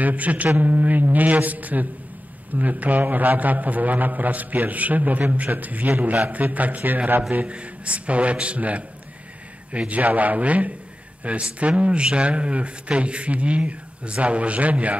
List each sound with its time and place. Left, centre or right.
0.0 s a man's voice: right
7.4 s a man's voice: right